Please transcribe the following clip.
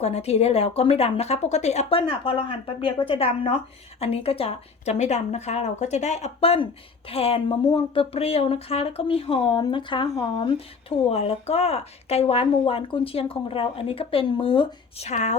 กว่านาทีได้แล้วก็ไม่ดำนะคะ ปกติแอปเปิลอ่ะพอเราหั่นแป๊บเดียวก็จะดำเนาะอันนี้ก็จะไม่ดำนะคะ เราก็จะได้แอปเปิลแทนมะม่วงเปรี้ยวๆนะคะ แล้วก็มีหอมนะคะ หอมถั่วแล้วก็ไก่หวานหมูหวานกุนเชียงของเรา อันนี้ก็เป็นมื้อเช้า